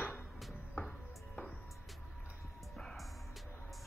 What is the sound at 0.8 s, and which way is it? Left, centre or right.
Music, left.